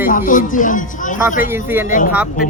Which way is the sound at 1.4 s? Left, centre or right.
Centre.